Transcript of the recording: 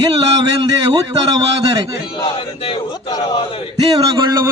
ಇಲ್ಲವೆಂದೇ ಉತ್ತರವಾದರೆ ತೀವ್ರಗೊಳ್ಳುವ.